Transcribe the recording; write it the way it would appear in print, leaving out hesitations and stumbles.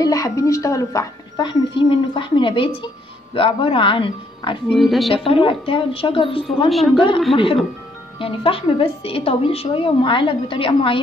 اللي حابين يشتغلوا فحم، الفحم فيه منه فحم نباتي، بيبقى عبارة عن، عارفين الفرع بتاع الشجر الصغنن ده محروق، يعني فحم بس إيه طويل شوية ومعالج بطريقة معينة.